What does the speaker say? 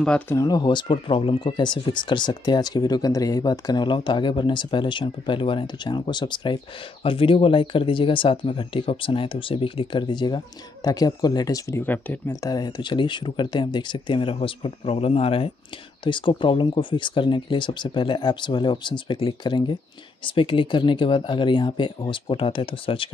बात करने वाला हूँ हॉटस्पॉट प्रॉब्लम को कैसे फिक्स कर सकते हैं। आज के वीडियो के अंदर यही बात करने वाला हूँ। तो आगे बढ़ने से पहले चैनल पर पहली बार आए तो चैनल को सब्सक्राइब और वीडियो को लाइक कर दीजिएगा, साथ में घंटी का ऑप्शन आए तो उसे भी क्लिक कर दीजिएगा ताकि आपको लेटेस्ट वीडियो का अपडेट मिलता रहे। तो चलिए शुरू करते हैं। आप देख सकते हैं मेरा हॉटस्पॉट प्रॉब्लम आ रहा है। तो इसको प्रॉब्लम को फिक्स करने के लिए सबसे पहले ऐप्स वाले ऑप्शन पर क्लिक करेंगे। इस पर क्लिक करने के बाद अगर यहाँ पर हॉटस्पॉट आता है तो सर्च।